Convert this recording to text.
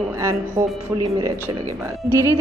And hopefully मेरे अच्छे लगे बाल। धीरे।